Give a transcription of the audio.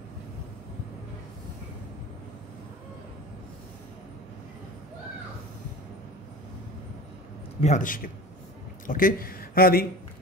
بهذا الشكل. Okay، هذه.